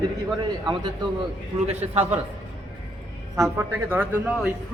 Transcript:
কি করে, আমাদের তো ফ্লু গ্যাসের সালফার আছে, সালফারটাকে ধরার জন্য ওই।